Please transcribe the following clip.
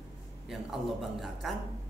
Yang Allah banggakan.